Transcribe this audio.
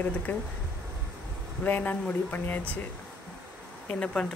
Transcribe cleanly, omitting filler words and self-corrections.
வேணான்னு முடிவு பண்ணியாச்சு. என்ன பண்ணுறது?